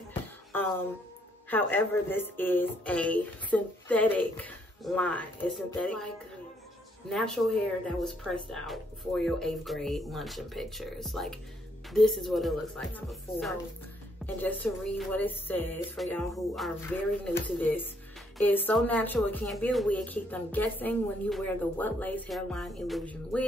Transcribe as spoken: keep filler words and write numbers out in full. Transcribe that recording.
Um, however, this is a synthetic line. It's synthetic, like natural hair that was pressed out for your eighth grade luncheon pictures. Like, this is what it looks like before. So, and just to read what it says for y'all who are very new to this, it's so natural it can't be a wig. Keep them guessing when you wear the What Lace Hairline Illusion wig.